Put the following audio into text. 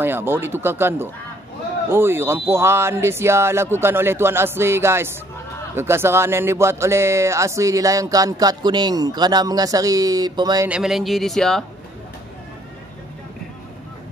Ya, baru ditukarkan tu. Oi, rampuhan di sia lakukan oleh Tuan Asri guys. Kekasaran yang dibuat oleh Asri dilayangkan kad kuning kerana mengasari pemain MLNG di sia.